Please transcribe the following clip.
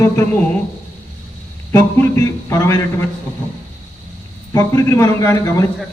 సూత్రము ప్రకృతి పరమైనటువంటి సూత్రం. ప్రకృతిని మనం కానీ గమనించినట్లయితే.